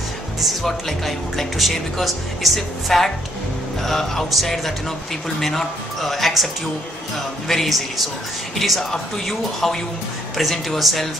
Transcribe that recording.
This is what like I would like to share, because it's a fact outside that people may not accept you very easily. So it is up to you how you present yourself.